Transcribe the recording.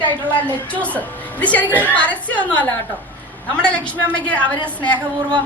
ആയിട്ടുള്ള ലെച്ചൂസ്. ഇത് ശരിക്കും ഒരു പരസ്യമൊന്നും അല്ല കേട്ടോ. നമ്മുടെ ലക്ഷ്മി അമ്മയ്ക്ക് അവര് സ്നേഹപൂർവ്വം.